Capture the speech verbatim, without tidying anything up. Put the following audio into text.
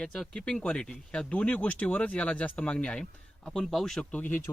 याचं keeping quality ह्या दोन्ही गोष्टीवरच याला जास्त मागणी आहे. आपण पाहू शकतो की हे.